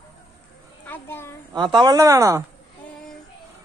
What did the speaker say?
ആ തവളനെ വേണോ?